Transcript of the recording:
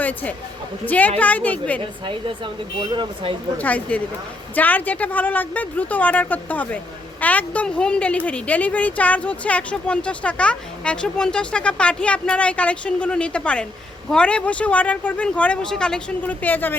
রয়েছে, যেটাই দেখবেন। সাইজ আছে, আমাদের বলবেন, আমরা সাইজ বলবো। সাইজ দিয়ে দিবে। যার যেটা ভালো লাগবে দ্রুত অর্ডার করতে হবে। একদম home delivery. Delivery charge হচ্ছে 150 টাকা। 150 টাকা পাঠিয়ে আপনারা এই কালেকশনগুলো নিতে পারেন। ঘরে বসে অর্ডার করবেন, ঘরে বসে কালেকশনগুলো পেয়ে যাবেন।